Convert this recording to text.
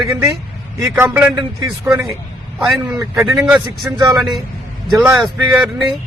జరిగింది. ఈ కంప్లైంట్ ని తీసుకొని ఆయన కఠినంగా శిక్షించాలని జిల్లా ఎస్పీ గారిని,